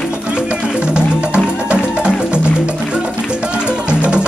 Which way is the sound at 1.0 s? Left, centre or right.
Right.